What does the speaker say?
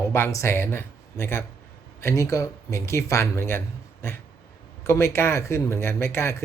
บางแสนนะครับ อันนี้ก็เหม็นขี้ฟันเหมือนกันนะ ก็ไม่กล้าขึ้นเหมือนกันไม่กล้าขึ้น